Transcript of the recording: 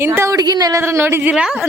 ಇಂಥ ಹುಡುಗಿನ ಎಲ್ಲಾದ್ರೂ ನೋಡಿದೀರಾ?